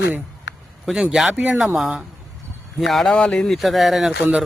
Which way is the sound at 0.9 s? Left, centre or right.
Centre.